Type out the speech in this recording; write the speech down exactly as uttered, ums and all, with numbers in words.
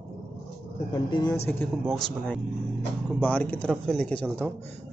तो कंटिन्यूस एक एक बॉक्स बनाएंगे, तो बाहर की तरफ से लेके चलता हूँ।